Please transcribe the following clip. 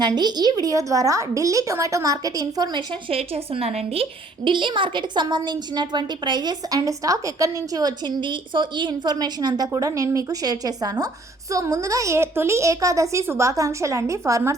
అండి. ఈ వీడియో ద్వారా Delhi tomato market information share చేస్తున్నానండి. ఢిల్లీ మార్కెట్కి సంబంధించినటువంటి prices and stock ఎక్కడి నుంచి వచ్చింది, సో ఈ ఇన్ఫర్మేషన్ అంతా కూడా నేను మీకు షేర్ చేస్తాను. సో ముందుగా తొలి ఏకాదశి శుభాకాంక్షలు అండి ఫార్మర్స్.